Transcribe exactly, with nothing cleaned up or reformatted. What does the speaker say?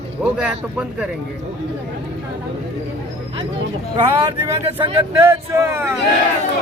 हो गया तो बंद करेंगे. प्रहार दिव्यांग संघटनेचं.